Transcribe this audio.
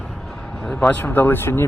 І бачимо вдалечині.